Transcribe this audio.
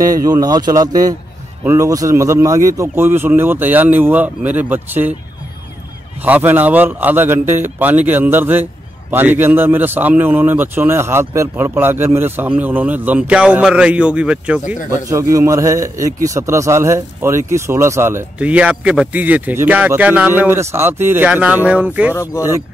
जो नाव चलाते हैं उन लोगों से मदद मांगी तो कोई भी सुनने को तैयार नहीं हुआ। मेरे बच्चे half an hour, आधा घंटे पानी के अंदर थे। पानी के अंदर मेरे सामने उन्होंने, बच्चों ने हाथ पैर फड़फड़ाकर मेरे सामने उन्होंने दम। क्या उम्र रही होगी बच्चों की? बच्चों की उम्र है एक की 17 साल है और एक की 16 साल है। तो ये आपके भतीजे थे? क्या नाम है? मेरे साथ ही क्या नाम है उनके? एक।